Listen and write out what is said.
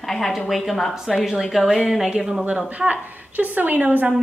I had to wake him up, so I usually go in and I give him a little pat just so he knows I'm